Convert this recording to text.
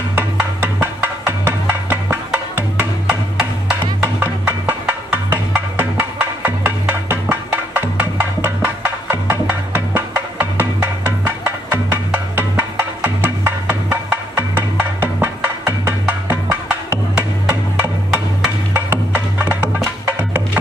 (no speech)